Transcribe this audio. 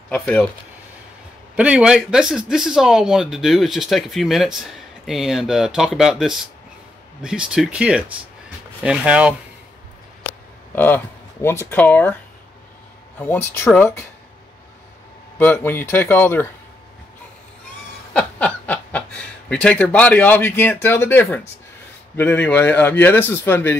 I failed. But anyway, this is all I wanted to do, is just take a few minutes and talk about these two kits and how one's a car and one's a truck. But when you take all their we take their body off, you can't tell the difference. But anyway, yeah, this is a fun video.